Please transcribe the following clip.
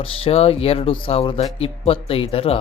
ವರ್ಷ 2025ರ.